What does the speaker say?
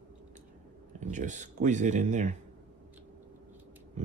And just squeeze it in there.